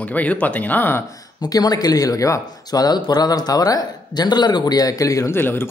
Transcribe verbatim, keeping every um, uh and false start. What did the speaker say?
ஓகேவா? இது பார்த்தீங்கன்னா முக்கியமான கேள்விகள். ஓகேவா? ஸோ அதாவது பொருளாதாரம் தவிர ஜென்ரலாக இருக்கக்கூடிய கேள்விகள் வந்து இதில் இருக்கும்.